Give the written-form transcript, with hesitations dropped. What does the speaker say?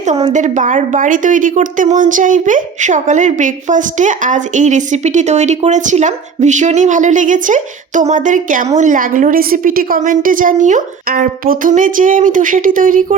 তোমাদের বারবারই তৈরি করতে মন চাইবে। সকালের ব্রেকফাস্টে আজ এই রেসিপিটি তৈরি করেছিলাম, ভীষণই ভালো লেগেছে। তোমাদের কেমন লাগলো রেসিপিটি কমেন্টে জানিও। আর প্রথমে যে আমি ধোসাটি তৈরি